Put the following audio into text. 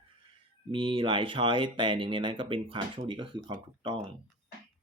มีหลาย choice แต่หนึ่งในนั้นก็เป็นความโชคดีก็คือความถูกต้อง